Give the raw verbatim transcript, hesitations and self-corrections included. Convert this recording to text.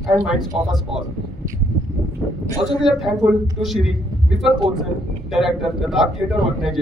And minds of us all. Also, we are thankful to Shri Mifan Otsen, Director, Ladakh Theatre Organization.